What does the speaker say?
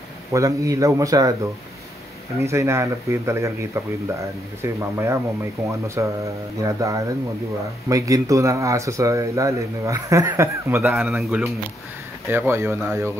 Walang ilaw masyado. Eh, minsan hinahanap ko yung talagang kita ko yung daan. Kasi mamaya mo may kung ano sa dinadaanan mo, di ba? May ginto ng aso sa ilalim, di ba? Madaanan ng gulong mo. Eh ako, ayaw na ayaw ko.